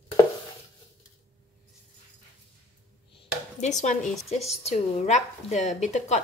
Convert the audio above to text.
This one is just to rub the bitter gourd.